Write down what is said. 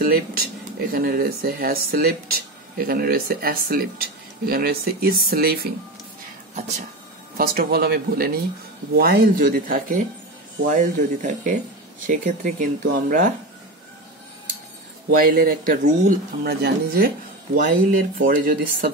স্লিপ্ট, এখানে রয়েছে হ্যাজ স্লিপ্ট, এখানে রয়েছে অ্যাসলিপ্ট, এখানে রয়েছে is sleeping. আচ্ছা, first of all আমি বলে নিই, ওয়াইল যদি থাকে সেক্ষেত্রে কিন্তু আমরা ওয়াইলের একটা রুল আমরা জানি যে ওয়াইলের পরে যদি